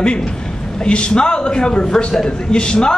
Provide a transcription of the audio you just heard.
Yishmael, look how reversed that is. Yishmael.